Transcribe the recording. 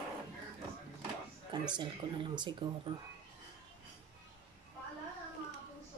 Cancel ko na lang siguro.